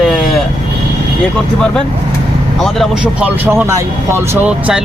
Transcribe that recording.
ইয়ে করতে পারবেন। আমাদের অবশ্য ফল সহ নাই, ফল সহ চাইলে।